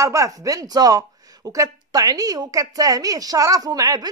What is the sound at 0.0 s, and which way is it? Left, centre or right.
Speech, right.